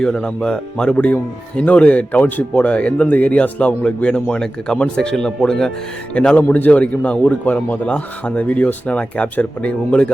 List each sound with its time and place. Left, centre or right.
0.0 s a man's voice: centre
0.9 s a man's voice: left
6.1 s a man's voice: left